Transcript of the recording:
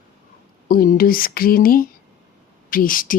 Window স্ক্রিনে বৃষ্টি।